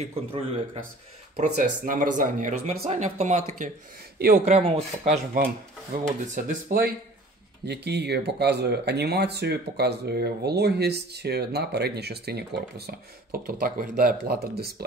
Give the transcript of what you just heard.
Контролює якраз процес намерзання і розмерзання автоматики. І окремо ось покажу вам, виводиться дисплей, який показує анімацію, показує вологість на передній частині корпусу. Тобто так виглядає плата дисплею.